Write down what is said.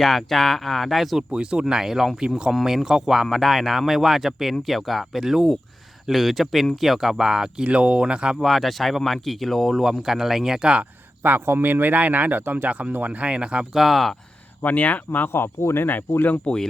อยากจะได้สูตรปุ๋ยสูตรไหนลองพิมพ์คอมเมนต์ข้อความมาได้นะ ไม่ว่าจะเป็นเกี่ยวกับเป็นลูก หรือจะเป็นเกี่ยวกับกิโลนะครับ ว่าจะใช้ประมาณกี่กิโลรวมกันอะไรเงี้ยก็ฝากคอมเมนต์ไว้ได้นะ เดี๋ยวต้อมจะคำนวณให้นะครับ ก็วันนี้มาขอพูดไหนๆพูดเรื่องปุ๋ย